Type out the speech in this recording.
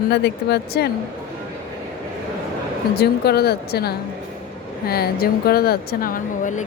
আপনারা দেখতে পাচ্ছেন? জুম করা যাচ্ছে না। হ্যাঁ, জুম করা যাচ্ছে না আমার মোবাইলে।